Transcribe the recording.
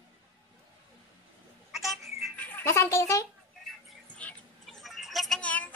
Okay. Nasaan kayo, sir? Yes, Daniel.